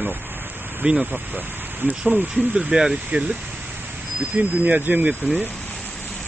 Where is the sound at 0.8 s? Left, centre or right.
Right.